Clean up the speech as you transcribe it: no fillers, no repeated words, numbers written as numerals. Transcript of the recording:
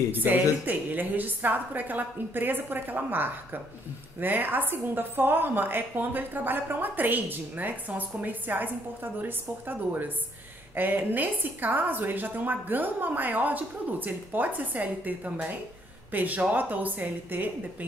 Digamos CLT, assim. Ele é registrado por aquela empresa, por aquela marca, né? A segunda forma é quando ele trabalha para uma trading, né? Que são as comerciais importadoras e exportadoras. Nesse caso, ele já tem uma gama maior de produtos. Ele pode ser CLT também, PJ ou CLT, depende.